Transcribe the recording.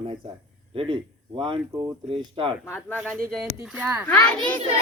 म्हणायचं आहे. Ready, 1 2 3 start. Mahatma Gandhi जयंतीच्या.